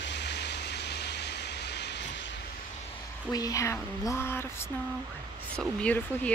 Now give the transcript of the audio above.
We have a lot of snow. So beautiful here.